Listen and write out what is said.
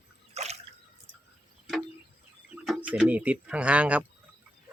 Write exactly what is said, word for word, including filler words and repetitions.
เส้นนี้ติดห่างๆครับ